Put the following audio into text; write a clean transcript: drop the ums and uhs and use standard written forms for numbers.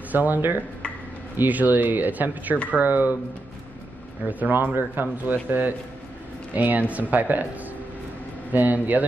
Cylinder. Usually a temperature probe or thermometer comes with it, and some pipettes. Then the other